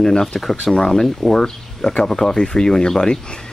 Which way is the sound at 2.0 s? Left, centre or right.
Centre.